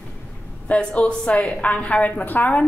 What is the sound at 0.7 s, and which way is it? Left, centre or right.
A woman's voice, left.